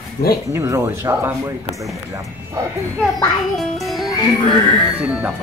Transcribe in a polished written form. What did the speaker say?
Nhưng rồi sau 30 từ từ 15. Xin đọc.